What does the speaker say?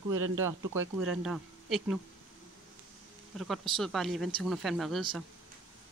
Ud af den dør. Du går ikke ud af den dør. Ikke nu. Vil du godt være sød bare lige at vente til hun er færdig med at ride sig.